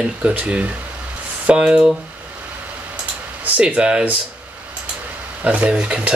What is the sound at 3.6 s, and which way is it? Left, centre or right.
Speech, centre.